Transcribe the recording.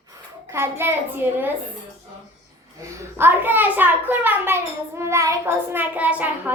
Kalpler atıyoruz. Arkadaşlar, Kurban Bayramımız mübarek olsun arkadaşlar.